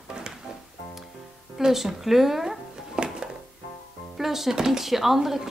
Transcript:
Plus een kleur. Plus een ietsje andere